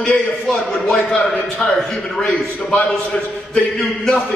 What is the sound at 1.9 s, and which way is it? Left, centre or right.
A man's voice, centre.